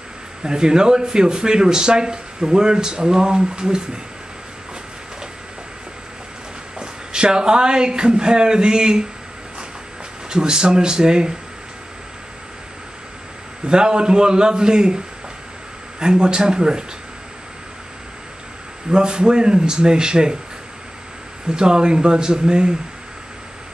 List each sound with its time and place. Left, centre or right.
0.4 s speech: right
6.8 s speech: right
10.3 s speech: right
13.7 s speech: right
16.0 s speech: right
18.9 s speech: right
21.5 s speech: right